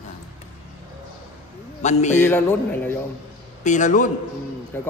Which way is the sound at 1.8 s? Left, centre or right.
Left.